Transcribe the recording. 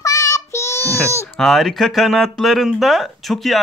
Harika kanatlarında çok iyi.